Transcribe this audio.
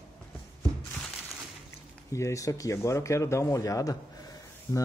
E é isso aqui. Agora eu quero dar uma olhada.